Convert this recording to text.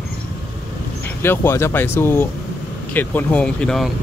ລ້ຽວຂວາຈະໄປສູ່ເຂດໂພນໂຮງພີ່ນ້ອງ.